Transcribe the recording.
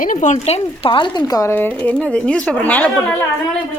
என்ன போன time polythene cover, என்னது நியூஸ் பேப்பர் மேலே போட்டு. அதனால இப்படி.